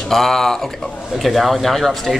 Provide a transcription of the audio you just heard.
Okay, now you're upstage.